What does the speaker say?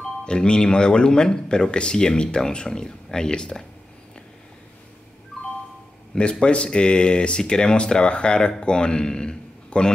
El mínimo de volumen, pero que sí emita un sonido. Ahí está. Después, si queremos trabajar con